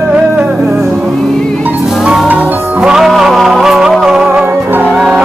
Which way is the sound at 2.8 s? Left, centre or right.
Centre.